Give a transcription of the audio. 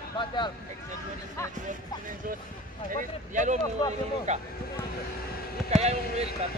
Bate alb. Sergiu, Sergiu, pune în jos. Ia omul Luca. Luca, ia omul Eric.